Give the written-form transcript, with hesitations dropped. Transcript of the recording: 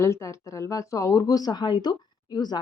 ಬಳಲ್ತಾ ಇರ್ತಾರಲ್ವ, ಸೊ ಅವ್ರಿಗೂ ಸಹ ಇದು ಯೂಸ್.